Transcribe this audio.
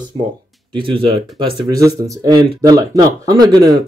small due to the capacitive resistance and the like. Now, I'm not gonna